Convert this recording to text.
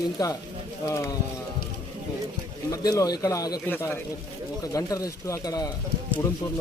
ఇంకా మధ్యలో ఎక్కడ ఆగకుండా ఒక గంట రెస్ట్ అక్కడ ఉడుంపూర్లో.